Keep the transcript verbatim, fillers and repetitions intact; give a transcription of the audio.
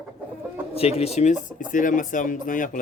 Çekilişimiz Instagram hesabımızdan yapılacak.